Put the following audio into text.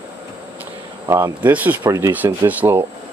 This is pretty decent. This little